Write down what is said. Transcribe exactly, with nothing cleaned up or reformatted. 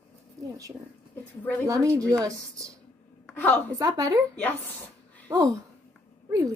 Yeah, sure. It's really hard Let me to read. just... Oh. Is that better? Yes. Oh, really?